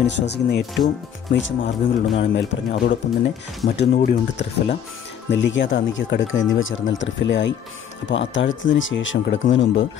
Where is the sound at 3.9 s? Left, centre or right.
Left.